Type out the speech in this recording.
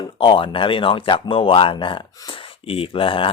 อ่อนๆนะพี่น้องจากเมื่อวานนะฮะ อีกแล้วฮะ